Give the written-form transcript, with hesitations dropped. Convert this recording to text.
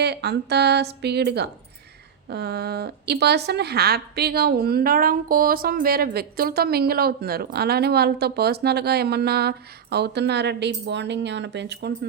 అంత స్పీడ్గా ఈ పర్సన్ హ్యాపీగా ఉండడం కోసం వేరే వ్యక్తులతో మింగిల్ అవుతున్నారు. అలానే వాళ్ళతో పర్సనల్గా ఏమన్నా అవుతున్నారా, డీప్ బాండింగ్ ఏమన్నా పెంచుకుంటున్నారా?